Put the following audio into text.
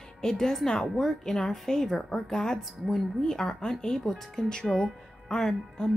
It does not work in our favor or God's when we are unable to control our